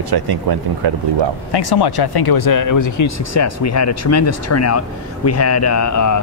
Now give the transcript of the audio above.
Which I think went incredibly well. Thanks so much. I think it was a huge success. We had a tremendous turnout. We had